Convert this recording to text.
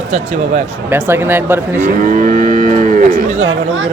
চাচ্ছি বাবা 100। বেচা কিনা একবার ফিনিশিং? 100 নিচে হবে না, উপরে।